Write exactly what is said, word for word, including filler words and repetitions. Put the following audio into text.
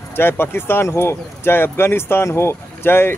चाहे पाकिस्तान हो, चाहे अफगानिस्तान हो, चाहे।